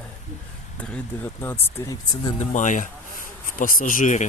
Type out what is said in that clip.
3,19 рік, ціни немає в пасажирі.